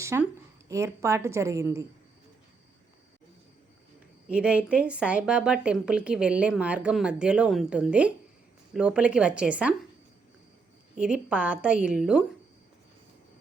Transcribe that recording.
ఏర్పాటు జరిగింది. ఇదైతే సాయిబాబా టెంపుల్కి వెళ్ళే మార్గం మధ్యలో ఉంటుంది. లోపలికి వచ్చేసాం. ఇది పాత ఇల్లు.